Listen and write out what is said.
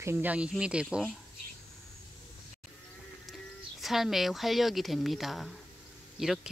굉장히 힘이 되고 삶의 활력이 됩니다. 이렇게.